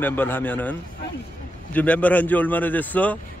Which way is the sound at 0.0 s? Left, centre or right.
Centre.